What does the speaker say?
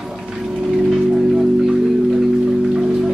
あれがあって、ルールができて。